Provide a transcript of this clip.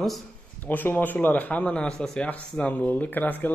Oshuv-moshuvlari hamma narsasi yaxshisidan bo'ldi. Kraskalar.